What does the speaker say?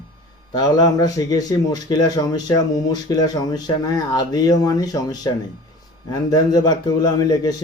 তাহলে আমরা শিখেছি মুশকিলা সমস্যা, মুমুশকিলা সমস্যা নাই, আদিও মানে সমস্যা নেই। অ্যান্ড then যে বাক্যগুলো আমি লিখেছি।